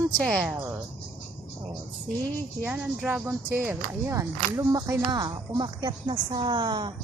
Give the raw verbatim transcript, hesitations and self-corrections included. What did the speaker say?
Tail. Oh, see? Yan ang dragon tail. Ayan, lumaki na. Umakyat na sa.